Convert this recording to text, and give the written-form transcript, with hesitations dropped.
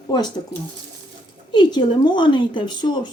Ось таку. І ті лимони, і те все.